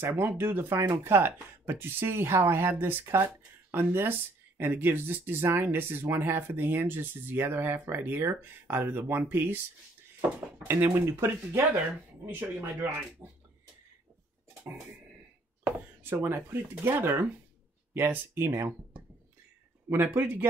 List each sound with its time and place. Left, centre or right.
0.0 s speech: right
0.7 s speech: right
10.6 s speech: right
15.6 s speech: right
19.9 s speech: right